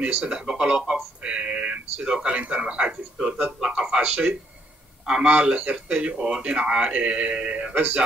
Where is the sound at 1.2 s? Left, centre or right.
Right.